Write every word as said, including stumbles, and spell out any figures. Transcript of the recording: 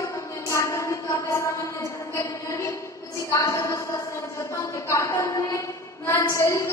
તમને કાર્બનની તો આપણે સામાન્ય જાણકારી મેળવી. પછી કાર્બનનો સંસ્થાન જાપાન, કે કાર્બનને ના છેલ્લી.